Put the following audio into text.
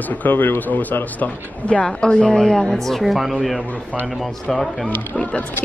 Because of COVID, it was always out of stock. Yeah. Oh, yeah, yeah, that's true. We're finally able to find them on stock and. Wait, that's cute.